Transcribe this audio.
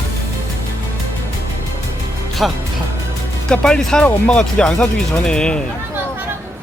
가, 가. 그러니까 빨리 사라고. 엄마가 두 개 안 사주기 전에.